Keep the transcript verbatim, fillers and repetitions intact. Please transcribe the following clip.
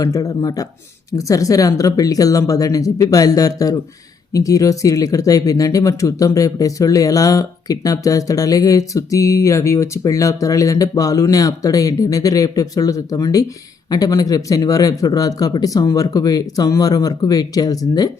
అంటాడు అనమాట. సరే సరే అందరం పెళ్ళికి వెళ్దాం పదండి అని చెప్పి బయలుదేరతారు. ఇంక ఈరోజు సీరియల్ ఇక్కడితో అయిపోయిందంటే మరి చూద్దాం రేపు ఎపిసోడ్లో ఎలా కిడ్నాప్ చేస్తాడా, అలాగే శృతి రవి వచ్చి పెళ్ళి ఆపుతారా, లేదంటే బాలునే ఆపుతాడా ఏంటి అనేది రేపు ఎపిసోడ్లో చూద్దామండి. అంటే మనకి రేపు శనివారం ఎపిసోడ్ రాదు కాబట్టి సోమవారం వరకు సోమవారం వరకు వెయిట్ చేయాల్సిందే.